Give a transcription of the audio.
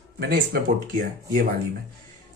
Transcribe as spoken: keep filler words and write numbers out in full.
मैंने इसमें पुट किया है, ये वाली में।